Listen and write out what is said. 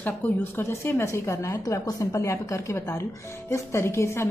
आपको यूज करते हैं सेम वैसे ही करना है। तो मैं आपको सिंपल यहाँ पे करके बता रही हूँ। इस तरीके से।